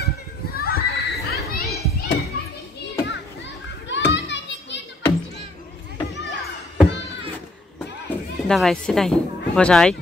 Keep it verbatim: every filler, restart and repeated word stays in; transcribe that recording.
Давай, сідай. Вважай.